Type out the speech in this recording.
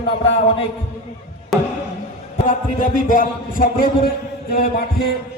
আমরা অনেক রাত্রিব্যাপী বল সংগ্রহ করে যে মাঠে।